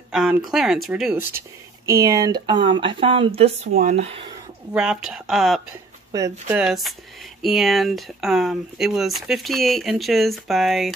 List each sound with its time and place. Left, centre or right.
0.1 s a sound: centre
0.5 s speech: centre
1.9 s speech: centre
4.7 s speech: centre